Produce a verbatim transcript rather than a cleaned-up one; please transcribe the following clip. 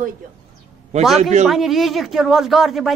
باقٕے بَنہِ ریٖزِق تہِ، روزگار تہِ بَنہِ۔